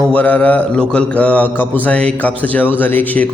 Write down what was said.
वरारा local कापूस आहे. कापसाची आवक झाली 100.